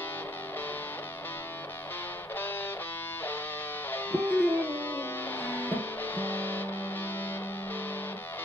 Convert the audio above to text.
(no speech)